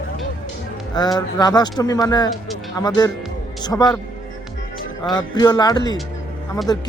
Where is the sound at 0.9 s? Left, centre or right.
Centre.